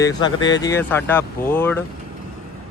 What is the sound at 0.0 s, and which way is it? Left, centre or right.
Speech, centre.